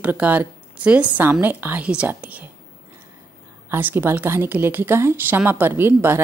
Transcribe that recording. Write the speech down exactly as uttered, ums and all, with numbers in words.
प्रकार से सामने आ ही जाती है। आज की बाल कहानी की लेखिका हैं शमा परवीन।